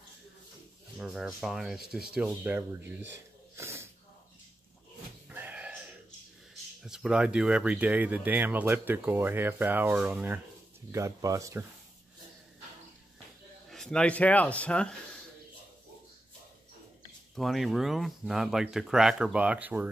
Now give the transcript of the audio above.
Some of our finest distilled beverages. That's what I do every day, the damn elliptical, a half hour on there. It's a gut buster. It's a nice house, huh? Plenty of room, not like the Cracker Box where